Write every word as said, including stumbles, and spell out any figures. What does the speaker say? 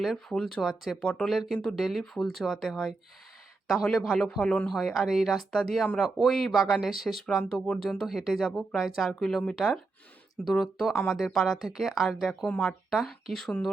ফুল ছোঁয়াচ্ছে। পটলের কিন্তু ডেলি ফুল ছোঁয়াতে হয়, তাহলে ভালো ফলন হয়। আর এই রাস্তা দিয়ে আমরা ওই বাগানের শেষ প্রান্ত পর্যন্ত হেঁটে যাব, প্রায় চার কিলোমিটার দূরত্ব আমাদের পাড়া থেকে। আর দেখো মাঠটা কি সুন্দর।